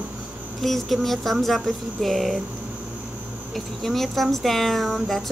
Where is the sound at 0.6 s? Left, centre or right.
Centre.